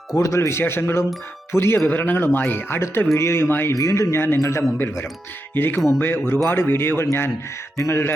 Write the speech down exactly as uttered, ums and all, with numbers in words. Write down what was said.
കൂടുതൽ വിശേഷങ്ങളും പുതിയ വിവരണങ്ങളുമായി അടുത്ത വീഡിയോയുമായി വീണ്ടും ഞാൻ നിങ്ങളുടെ മുമ്പിൽ വരും. ഇതിക്ക് മുമ്പേ ഒരുപാട് വീഡിയോകൾ ഞാൻ നിങ്ങളുടെ.